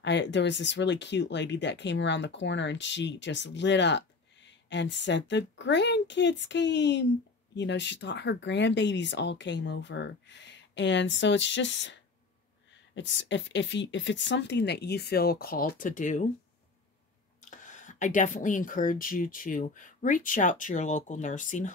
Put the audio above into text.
There was this really cute lady that came around the corner and she just lit up and said, the grandkids came. You know, she thought her grandbabies all came over. And so it's just, it's if it's something that you feel called to do, I definitely encourage you to reach out to your local nursing